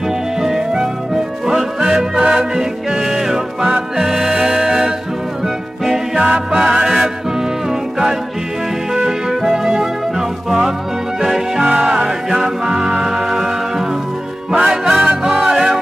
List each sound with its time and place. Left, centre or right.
0.4 s music: centre
8.9 s music: centre